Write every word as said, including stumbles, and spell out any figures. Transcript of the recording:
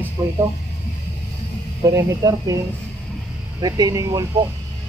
Po ito. Perimeter fence, retaining wall po.